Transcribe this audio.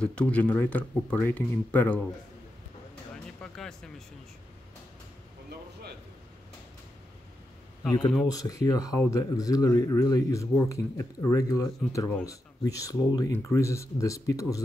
The two generators operating in parallel. You can also hear how the auxiliary relay is working at regular intervals, which slowly increases the speed of the